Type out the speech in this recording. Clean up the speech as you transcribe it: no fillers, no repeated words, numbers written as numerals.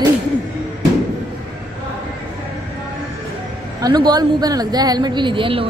अनु ball मुंह पे ना लग जाए, हेलमेट भी नहीं दिया इन लोगों।